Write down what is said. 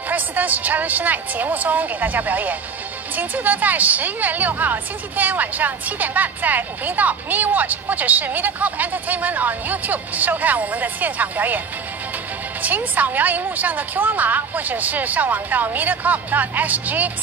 President's Challenge Night 节目中给大家表演。请记得在11月6号星期天晚上7点半，在五频道 meWATCH 或者是 MediaCorp Entertainment on YouTube 收看我们的现场表演。请扫描荧幕上的 QR 码，或者是上网到 mediacorp.sg。